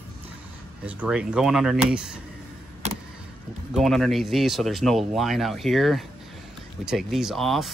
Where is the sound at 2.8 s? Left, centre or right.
Right.